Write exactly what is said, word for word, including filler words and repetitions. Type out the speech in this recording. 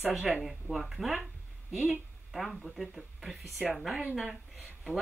Сажали у окна, и там вот это профессионально.